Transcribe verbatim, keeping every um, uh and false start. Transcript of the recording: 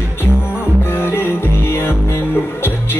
क्यों कर दिया मैनू?